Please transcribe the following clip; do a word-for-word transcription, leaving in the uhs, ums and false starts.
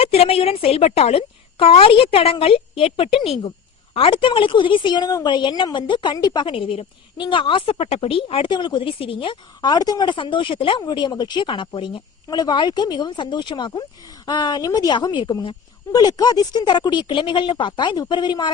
திறமையுடன் செயல்பட்டாலும் காரிய தடங்கள் ஏற்பட்டு நீங்கும். அடுத்தவங்களுக்கு உதவி செய்யணுங்கிற உங்க எண்ணம் வந்து கண்டிப்பாக நிறைவேறும். நீங்க ஆசைப்பட்டபடி அடுத்தவங்களுக்கு உதவி செய்வீங்க. அடுத்தவங்களோட சந்தோஷத்துல உங்களுடைய மகிழ்ச்சியை காண போறீங்க. உங்களோட வாழ்க்கை மிகவும் சந்தோஷமாகவும் ஆஹ், நிம்மதியாகவும் இருக்குங்க. உங்களுக்கு அதிர்ஷ்டம் தரக்கூடிய கிழமைகள்னு பார்த்தா இந்த பிப்ரவரி மாதம்.